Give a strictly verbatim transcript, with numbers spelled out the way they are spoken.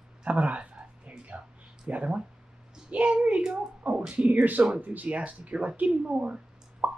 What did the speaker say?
How about a high five? There you go. The other one? Yeah, there you go. Oh, you're so enthusiastic. You're like, give me more.